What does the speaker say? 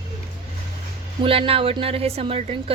मुलांना आवडणारं हे समर ड्रिंक.